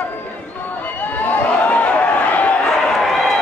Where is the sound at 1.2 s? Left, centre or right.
Left.